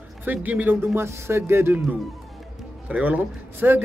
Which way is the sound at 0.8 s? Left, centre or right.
Right.